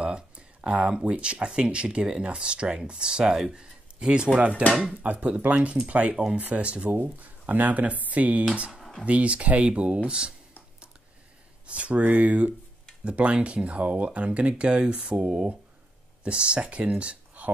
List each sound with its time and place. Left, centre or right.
0.0 s speech: right
11.6 s speech: right